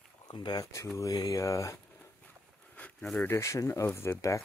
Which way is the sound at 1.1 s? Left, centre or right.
Left.